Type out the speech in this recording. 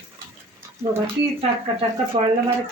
বাবা, কি টাটকা টাটকা পড়লাম আর।